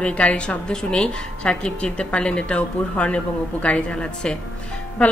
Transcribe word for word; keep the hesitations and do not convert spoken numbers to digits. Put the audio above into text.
এই গাড়ির শব্দ শুনেই সাকিব চিনতে পারলেন এটা অপুর হর্ন এবং অপু গাড়ি চালাচ্ছে। ভালো।